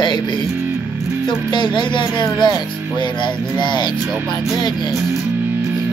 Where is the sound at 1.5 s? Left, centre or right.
Left.